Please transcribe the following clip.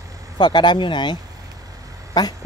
ฟอร์ดกาดำอยู่ไหน ไป